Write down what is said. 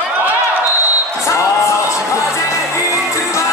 아, 지금.